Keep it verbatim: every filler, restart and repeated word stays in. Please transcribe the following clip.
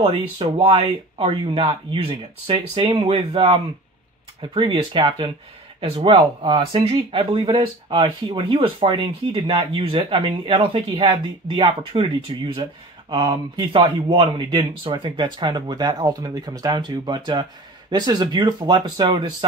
So why are you not using it? Sa- same with um, the previous captain as well. Uh, Shinji, I believe it is. Uh, he when he was fighting, he did not use it. I mean, I don't think he had the, the opportunity to use it. Um, he thought he won when he didn't, so I think that's kind of what that ultimately comes down to. But uh, this is a beautiful episode. This